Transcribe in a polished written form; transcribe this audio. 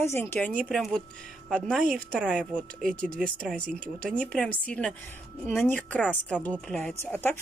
Стразинки, они прям вот одна и вторая, вот эти две стразинки, вот они прям сильно, на них краска облупляется. А так,